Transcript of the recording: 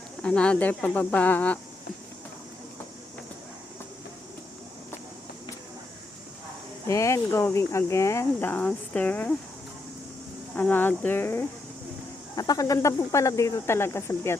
Another pababa. Then, going again downstairs. Another. Napakaganda po pala dito talaga sa Vietnam.